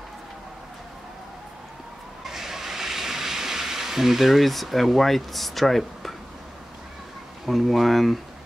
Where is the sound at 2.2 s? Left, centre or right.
Centre.